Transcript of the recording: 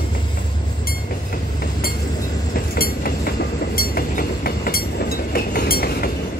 (no speech)